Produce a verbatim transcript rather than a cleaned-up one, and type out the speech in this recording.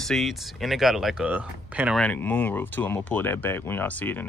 Seats, and it got like a panoramic moonroof too. I'm gonna pull that back when y'all see it in